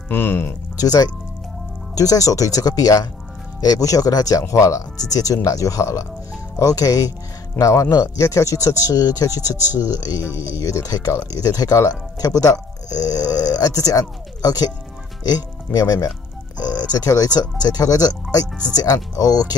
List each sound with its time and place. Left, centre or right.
0.1 s speech: left
0.7 s speech: left